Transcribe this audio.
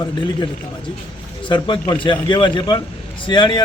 Delegate હતા, માજી સરપંચ પણ છે, આગેવાન છે, પણ સિયાણીયા.